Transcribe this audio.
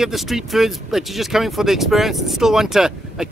Of the street foods, but you're just coming for the experience and still want a